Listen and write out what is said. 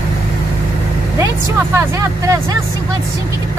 Vende-se uma fazenda de 355 hectares.